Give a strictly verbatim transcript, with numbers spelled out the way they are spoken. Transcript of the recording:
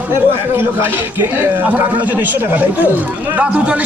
এক কিলো কাঁকড়া হচ্ছে দেড়শো টাকা, তাই তো?